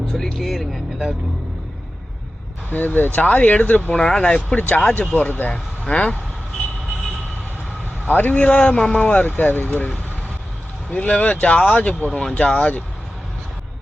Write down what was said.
சொல்லிகிட்டே இருங்க எல்லாருக்கும். இது சாவி எடுத்துகிட்டு போனால் நான் எப்படி சார்ஜ் போடுறது? ஆ, அறிவியலாத மாமாவாக இருக்காது இவர். இதில் சார்ஜ் போடுவான், சார்ஜ்.